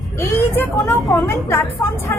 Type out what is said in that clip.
এই যে কোনো কমন প্ল্যাটফর্ম ছাড়া।